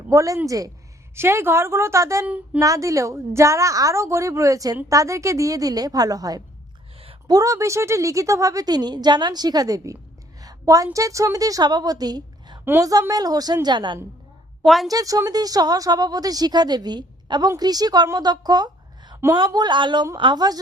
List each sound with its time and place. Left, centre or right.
0.1 s a woman's voice: right
1.1 s a woman's voice: right
2.2 s speech: centre
2.6 s a woman's voice: right
10.4 s a sound: right
10.9 s a woman's voice: right
14.6 s a woman's voice: centre
14.8 s a woman's voice: right
19.5 s a woman's voice: right